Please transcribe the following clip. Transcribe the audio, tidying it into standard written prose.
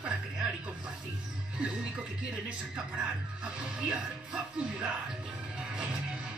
Para crear y compartir. Lo único que quieren es acaparar, acopiar, acumular.